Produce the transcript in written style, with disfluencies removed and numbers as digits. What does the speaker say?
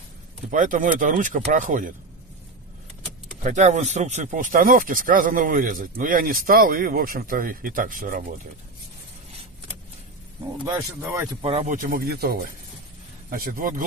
И поэтому эта ручка проходит. Хотя в инструкции по установке сказано вырезать. Но я не стал, и, в общем-то, и так все работает. Ну, дальше давайте по работе магнитолы. Значит, вот.